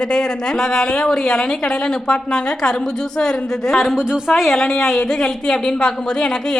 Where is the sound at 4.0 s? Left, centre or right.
Centre.